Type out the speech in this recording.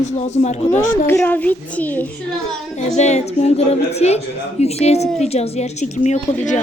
Lazım arkadaşlar. Gravity. Evet, Moon Gravity, yükseğe zıplayacağız. Yer çekimi yok olacak.